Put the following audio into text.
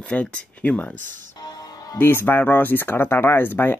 Infect humans. This virus is characterized by